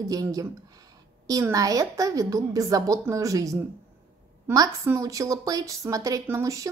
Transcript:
Деньги. И на это ведут беззаботную жизнь. Макс научила Пейдж смотреть на мужчин.